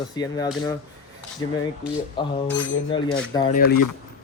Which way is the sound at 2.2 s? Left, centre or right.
Centre.